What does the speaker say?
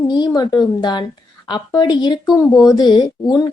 நீ மட்டும்தான். அப்படி இருக்கும்போது உன்